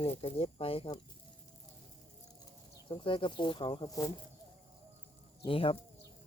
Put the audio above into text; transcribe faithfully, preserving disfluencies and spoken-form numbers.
นี่ก็เย็บไปครับ สงสัยกระปูเขาครับผม นี่ครับ